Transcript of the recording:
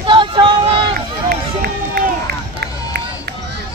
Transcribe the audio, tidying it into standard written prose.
Go, Charlie!